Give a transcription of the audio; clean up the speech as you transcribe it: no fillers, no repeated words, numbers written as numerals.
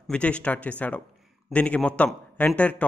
Vijay start చేశాడు. దీనికి మొత్తం ఎంటైర్.